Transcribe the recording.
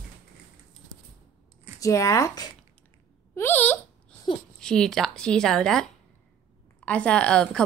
Jack? Me? She thought of that. I thought of a couple.